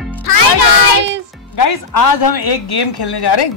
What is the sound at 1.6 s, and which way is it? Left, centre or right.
Speech, left.